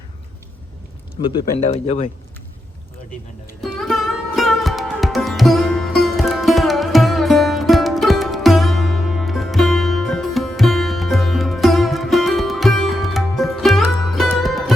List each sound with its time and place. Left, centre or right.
1.2 s speech: centre
3.6 s music: centre